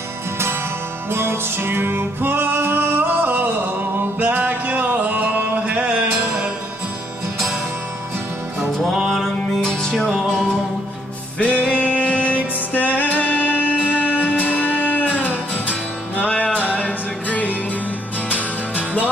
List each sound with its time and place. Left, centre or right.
1.1 s music: right
8.8 s music: centre
11.3 s music: left
13.8 s music: right
14.3 s music: left